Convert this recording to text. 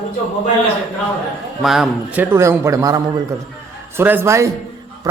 આમ છેટું રહેવું પડે મારા મોબાઈલ કરતા. સુરેશભાઈ.